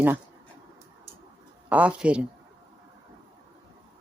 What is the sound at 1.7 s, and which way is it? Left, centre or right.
Speech, centre.